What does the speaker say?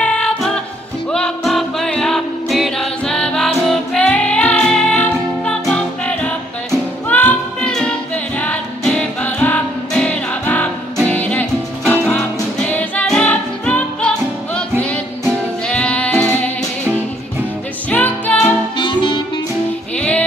The sugar.